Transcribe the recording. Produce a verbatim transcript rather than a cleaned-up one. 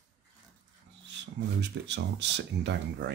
Some of those bits aren't sitting down very